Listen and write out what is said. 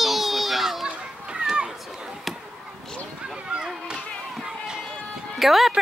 Don't slip down. Your boots, you'll hurt. Go up.